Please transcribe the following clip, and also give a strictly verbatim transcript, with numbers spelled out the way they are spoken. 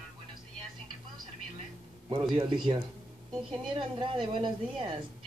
Buenos días, ¿en qué puedo servirle? Buenos días, Ligia. Ingeniero Andrade, buenos días.